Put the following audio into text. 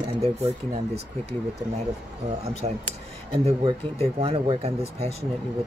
And they're working on this quickly with the Knight of, I'm sorry, and they want to work on this passionately with